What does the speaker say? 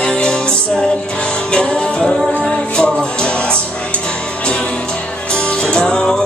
You said never forget me. For now.